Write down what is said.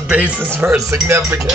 Basis for a significant.